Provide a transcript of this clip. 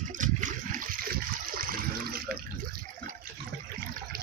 (no speech)